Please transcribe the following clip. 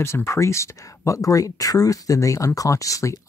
And priests, what great truth did they unconsciously